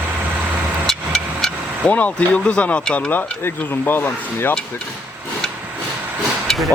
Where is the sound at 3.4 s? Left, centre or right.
Left.